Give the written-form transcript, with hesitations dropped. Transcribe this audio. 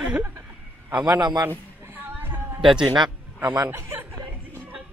Aman, aman. Udah jinak, aman.